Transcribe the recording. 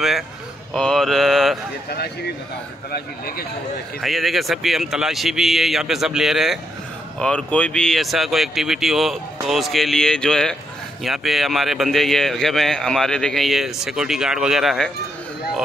हैं और ये तलाशी भी बताओ, तलाशी लेके छोड़ रहे। हाँ, ये देखें सबकी हम तलाशी भी ये यहाँ पे सब ले रहे हैं और कोई भी ऐसा कोई एक्टिविटी हो तो उसके लिए जो है यहाँ पे हमारे बंदे ये रखे हुए हैं। हमारे देखें ये सिक्योरिटी गार्ड वगैरह है।